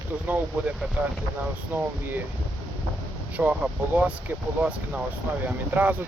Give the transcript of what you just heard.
Хто знову буде питати, на основі чого полоски, полоски на основі амітразу.